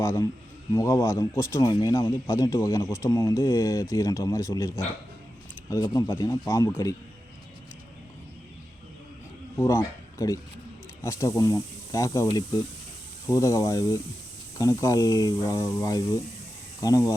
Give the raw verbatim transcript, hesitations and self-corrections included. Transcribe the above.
வாதம், முகவாதம், குஷ்ட நோய். மெயினாக வந்து பதினெட்டு வகையான குஷ்டமும் வந்து தீருன்ற மாதிரி சொல்லியிருக்காரு. அதுக்கப்புறம் பார்த்திங்கன்னா பாம்பு கடி, பூரான் கடி, அஷ்டகுன்மம், காக்கா வலிப்பு, சூதக வாய்வு, கணுக்கால் வாய்வு, கணுவா.